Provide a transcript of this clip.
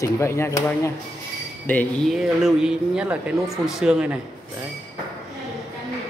Chỉnh vậy nha các bác nha. Để ý, lưu ý nhất là cái nút phun sương này này. Đấy.